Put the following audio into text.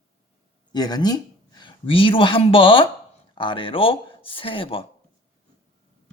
이해갔니? 위로 한 번, 아래로 세 번.